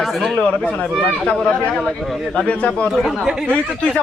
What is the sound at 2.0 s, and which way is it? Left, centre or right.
Speech, centre.